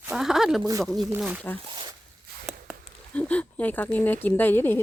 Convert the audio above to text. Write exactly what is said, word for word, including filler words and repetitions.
ป้าดระเบิงดอกนี้พี่น้องจ้า ใหญ่คักนี่เนี่ยกินได้อยี่นี่.